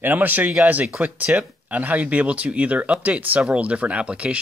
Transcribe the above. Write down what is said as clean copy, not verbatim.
And I'm going to show you guys a quick tip on how you'd be able to either update several different applications.